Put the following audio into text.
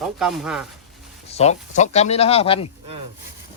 2 กรัม 5 2 กรัมนี้นะ 5,000